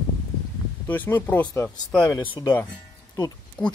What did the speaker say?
То есть мы просто вставили сюда, тут куча.